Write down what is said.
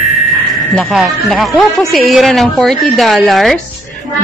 Nakakuha po si Aaron ng $40.